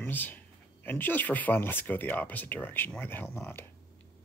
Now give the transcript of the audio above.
And just for fun, let's go the opposite direction. Why the hell not?